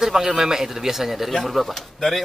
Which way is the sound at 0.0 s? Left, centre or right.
Centre.